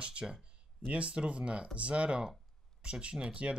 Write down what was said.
Jest równe 0,1.